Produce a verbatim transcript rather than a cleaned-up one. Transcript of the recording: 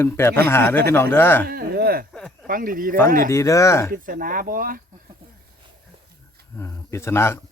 แปดพันหาเด้อพี่น้องเด้อ เออฟังดีๆเด้อ ฟังดีๆเด้อ ปริศนาบ่ อ่าปริศนา